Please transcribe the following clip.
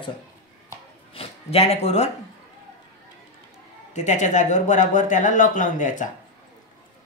जेणेकरून ते त्याच्या जागेवर बराबर त्याला लॉक लावून द्यायचा.